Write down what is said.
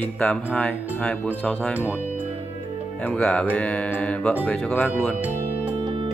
982 246 621. Em gả về vợ về cho các bác luôn.